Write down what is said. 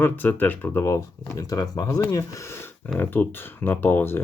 Це теж продавав в інтернет-магазині. Тут на паузі.